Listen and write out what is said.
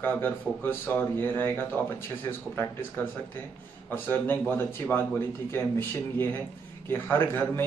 अगर फोकस और ये रहेगा तो आप अच्छे से इसको प्रैक्टिस कर सकते हैं। और सर ने एक बहुत अच्छी बात बोली थी कि मिशन ये है कि हर घर में।